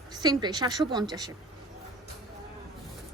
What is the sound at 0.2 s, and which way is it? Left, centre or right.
A woman's voice, centre.